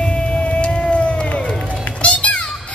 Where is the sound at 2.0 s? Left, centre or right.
Left.